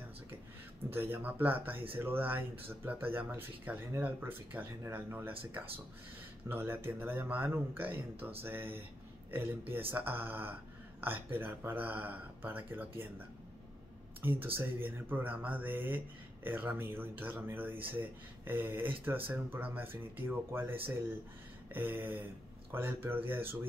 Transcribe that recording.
No sé qué. Entonces llama a Platas y se lo da, y entonces Plata llama al fiscal general, pero el fiscal general no le hace caso, no le atiende la llamada nunca, y entonces él empieza a esperar para que lo atienda. Y entonces ahí viene el programa de Ramiro. Entonces Ramiro dice, este va a ser un programa definitivo, ¿cuál es el peor día de su vida?